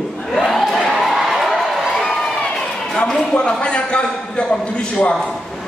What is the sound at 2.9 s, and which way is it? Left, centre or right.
A man's voice, left.